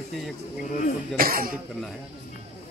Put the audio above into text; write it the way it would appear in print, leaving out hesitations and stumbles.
देखिए, एक रोड को जल्दी कंप्लीट करना है।